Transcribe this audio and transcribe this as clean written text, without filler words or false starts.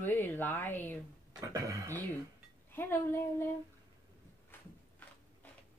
Really like you. Hello, Leo Leo.